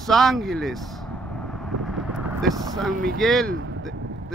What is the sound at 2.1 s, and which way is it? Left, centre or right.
Vehicle, centre.